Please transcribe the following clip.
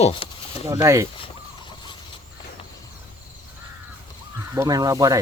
เขาเจ้าได้ บ่แม่นว่าบ่ได้